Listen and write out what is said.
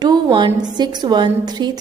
21613।